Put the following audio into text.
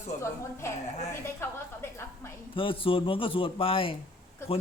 สวดมนต์แผ่อุทิศให้เขาว่าเขาได้รับไหม เธอสวดมนต์ก็สวดไป คน